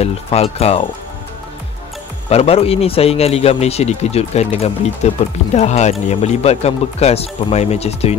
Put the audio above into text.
Falcao. Baru-baru ini saingan Liga Malaysia dikejutkan dengan berita perpindahan yang melibatkan bekas pemain Manchester